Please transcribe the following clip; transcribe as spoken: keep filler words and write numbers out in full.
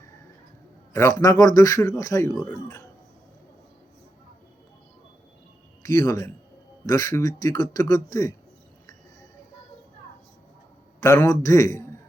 রত্নাকর দস্যুর কথাই বলুন না, কি হলেন দস্যুবৃত্তি করতে করতে তার মধ্যে।